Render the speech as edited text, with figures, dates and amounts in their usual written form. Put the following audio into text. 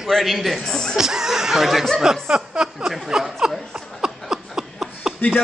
We're at Index Project Space, Contemporary Art Space. He does.